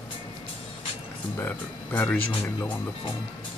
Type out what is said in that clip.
The battery's running low on the phone.